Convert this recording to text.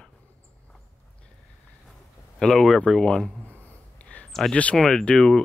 Hello everyone. I just want to do